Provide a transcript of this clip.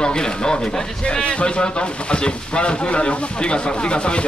起来，攞起来，吹吹当阿是，快来，你来用，你共送，你共送一。